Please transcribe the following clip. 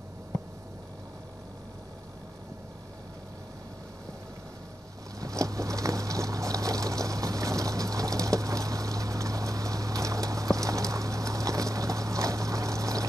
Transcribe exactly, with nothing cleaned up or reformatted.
(no speech)